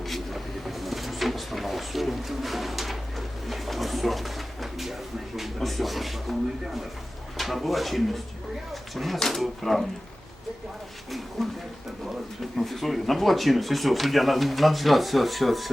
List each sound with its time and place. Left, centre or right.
0.0 s cupboard open or close: centre
5.4 s speech: centre
11.4 s speech: centre